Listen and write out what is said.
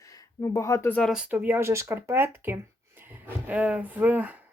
Ну, багато зараз хто в'яже шкарпетки в